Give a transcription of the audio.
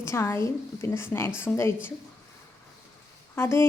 ചായയും പിന്നെ സ്നാക്സും കഴിച്ചു. അത്.